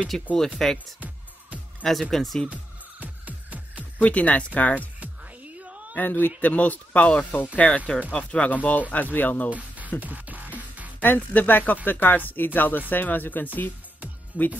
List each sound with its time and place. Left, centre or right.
0.1 s speech: centre
2.5 s music: right
4.0 s speech: left
5.6 s a sound: right
5.9 s speech: left
9.5 s music: right
11.0 s speech: left
14.3 s speech: right